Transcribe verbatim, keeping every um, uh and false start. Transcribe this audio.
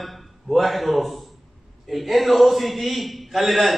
بواحد ونص. ال N O C T خلي بالك.